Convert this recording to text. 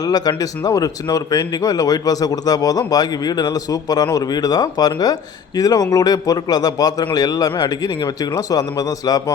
நல்ல கண்டிஷன் தான். ஒரு சின்ன ஒரு பெயிண்டிங்கோ இல்லை ஒயிட் வாஷோ கொடுத்தா போதும். பாக்கி வீடு நல்ல சூப்பரான ஒரு வீடு தான். பாருங்கள், இதில் உங்களுடைய பொருட்கள், அதாவது பாத்திரங்கள் எல்லாமே அடுக்கி நீங்கள் வச்சுக்கலாம். ஸோ அந்த மாதிரி தான் ஸ்லாப்பும்.